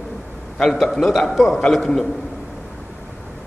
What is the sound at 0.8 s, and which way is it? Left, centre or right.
A man's voice, centre.